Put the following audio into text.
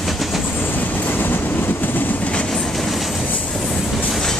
(no speech)